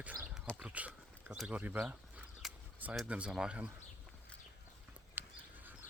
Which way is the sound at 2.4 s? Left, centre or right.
Centre.